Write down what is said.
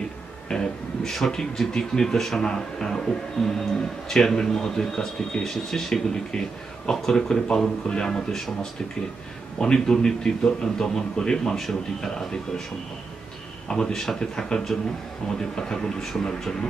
সঠিক যে দিক নির্দেশনা চেয়ারম্যান মহোদয়ের কাছ থেকে এসেছে সেগুলিকে অক্ষরে অক্ষরে পালন করলে আমাদের সমাজ থেকে অনেক দুর্নীতি দমন করে মানুষের অধিকার আদায় করা সম্ভব। আমাদের সাথে থাকার জন্য, আমাদের কথাগুলি শোনার জন্য।